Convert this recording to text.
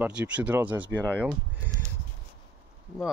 Bardziej przy drodze zbierają. No.